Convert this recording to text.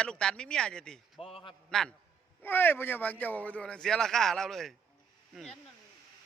ลูกตาลมีเมียจ้ะติ บ่ครับ นั่น เว้ย พ่อใหญ่หวังเจ้าไปตัวนั้นเสียราคาเราเลย เห็นนั่น